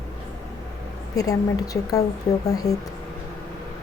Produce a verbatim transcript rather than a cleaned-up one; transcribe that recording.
पिरॅमिडचे काय उपयोग आहेत?